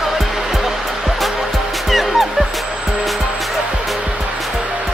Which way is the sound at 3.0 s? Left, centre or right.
Centre.